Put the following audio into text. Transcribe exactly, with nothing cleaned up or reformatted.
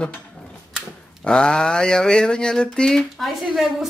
Ay, a ver, doña Leti. Ay, sí me gusta.